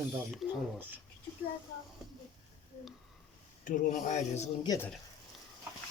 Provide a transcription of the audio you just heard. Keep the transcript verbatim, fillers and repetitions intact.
Ondan horoz. Küçükler kalsın. Dur onu ayıracağız, onu getir.